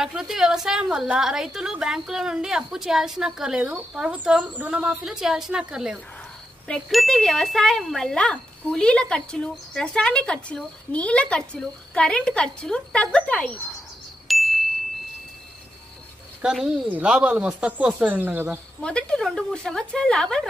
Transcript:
ప్రకృతి వ్యవసాయం వల్ల రైతులు బ్యాంకుల నుండి అప్పు చేయాల్సిన అక్కర్లేదు, ప్రభుత్వం రుణమాఫీలు చేయాల్సిన అక్కర్లేదు. ప్రకృతి వ్యవసాయం వల్ల కూలీల ఖర్చులు, రసాయన ఖర్చులు, నీళ్ల ఖర్చులు, కరెంటు ఖర్చులు తగ్గుతాయి. కానీ లాభాలు మస్తు తక్కువ వస్తాయన్న కదా. మొదటి 2-3 సంవత్సరాల లాభాలు.